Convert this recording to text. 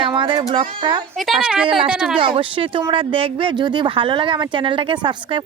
আমাদের ব্লগটা ফার্স্ট থেকে লাস্ট অব্দি অবশ্যই তোমরা দেখবে। যদি ভালো লাগে আমার চ্যানেলটাকে সাবস্ক্রাইব।